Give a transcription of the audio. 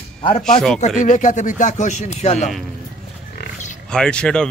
हर पास कट्टी वेख्या ते भी खुश इंशाअल्लाह। हाइट शेड और।